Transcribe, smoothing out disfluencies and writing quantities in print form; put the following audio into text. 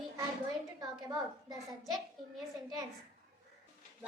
We are going to talk about the subject in a sentence.